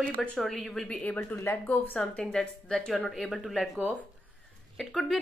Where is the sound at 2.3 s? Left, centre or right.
Centre.